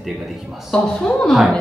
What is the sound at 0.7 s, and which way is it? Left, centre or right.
Speech, centre.